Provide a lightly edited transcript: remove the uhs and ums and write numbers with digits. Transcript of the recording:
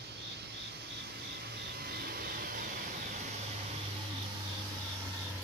(no speech)